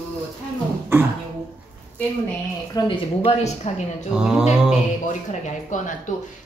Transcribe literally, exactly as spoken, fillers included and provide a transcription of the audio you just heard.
탈모 많이 오고 때문에. 그런데 이제 모발 이식하기는 조금 아. 힘들 때 머리카락이 얇거나 또.